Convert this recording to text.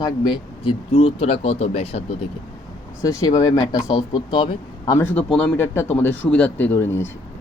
থাকবে যে দূরত্বটা কত ব্যাসার্ধ থেকে। সো সেভাবে ম্যাথটা সলভ করতে হবে। আমরা শুধু 15 মিটারটা তোমাদের সুবিধার্থে ধরে নিয়েছি।